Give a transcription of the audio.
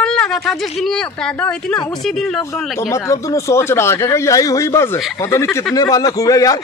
लगा था जिस दिन ये पैदा हुई थी ना, उसी दिन लॉकडाउन लग गया था। तो मतलब तूने सोच रहा है कि यही हुई बस, पता नहीं कितने बालक हुए यार।